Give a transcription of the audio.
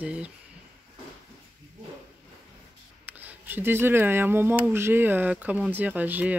Je suis désolée, il y a un moment où j'ai, comment dire, j'ai